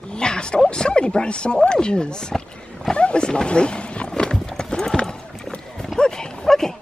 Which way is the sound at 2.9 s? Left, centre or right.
Left.